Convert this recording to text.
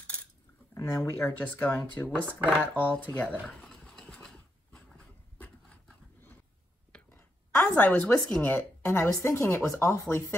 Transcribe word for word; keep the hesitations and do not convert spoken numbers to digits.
And then we are just going to whisk that all together. As I was whisking it, and I was thinking it was awfully thin,